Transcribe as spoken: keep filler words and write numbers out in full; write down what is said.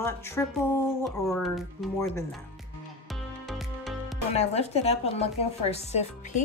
Not triple or more than that. When I lift it up, I'm looking for a stiff peak.